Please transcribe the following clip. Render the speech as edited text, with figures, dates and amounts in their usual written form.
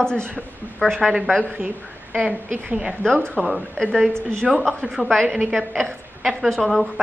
Dat is waarschijnlijk buikgriep. En ik ging echt dood gewoon. Het deed zo achterlijk veel pijn. En ik heb echt, echt best wel een hoge